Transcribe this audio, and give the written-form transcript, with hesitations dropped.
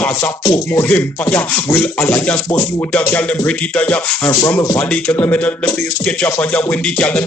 Gaza, Portmore Empire. Will Alliance, but no the girl them ready dire. And from a valley, girl them the place catch a fire when the girl them.